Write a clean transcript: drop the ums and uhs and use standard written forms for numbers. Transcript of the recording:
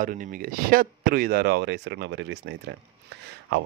ನಿಮಗೆ ಶತ್ರು ಇದ್ದಾರೋ ಅವರ ಹೆಸರನ್ನ ಬರೀರಿ ಸ್ನೇಹಿತರೆ.